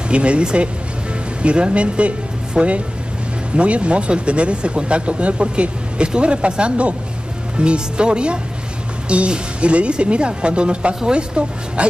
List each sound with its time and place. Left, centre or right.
0.1 s speech: right